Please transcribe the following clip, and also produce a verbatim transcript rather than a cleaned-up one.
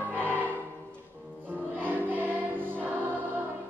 To let them show.